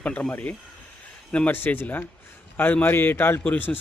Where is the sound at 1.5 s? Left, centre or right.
Left.